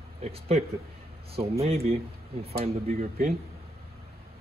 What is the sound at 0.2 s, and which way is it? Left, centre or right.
Speech, right.